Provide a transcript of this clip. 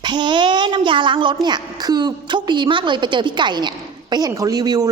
แพ้น้ำยาล้างรถเนี่ยคือโชคดีมากเลยไปเจอพี่ไก่เนี่ยไปเห็นเขารีวิว